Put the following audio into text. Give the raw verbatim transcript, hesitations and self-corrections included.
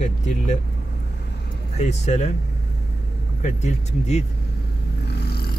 كدير حي السلام وكدير التمديد.